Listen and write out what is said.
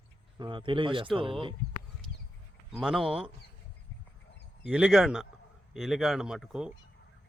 తెలియజేస్తానండి. మనం ఎలిగాడిన మటుకు.